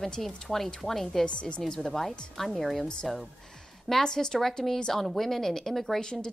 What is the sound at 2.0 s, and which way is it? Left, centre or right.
Speech, centre.